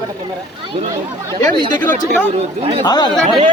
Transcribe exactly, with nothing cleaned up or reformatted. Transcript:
ఏ మీ దగ్గర వచ్చిందిగా?